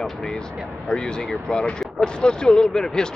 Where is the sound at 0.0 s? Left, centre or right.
Centre.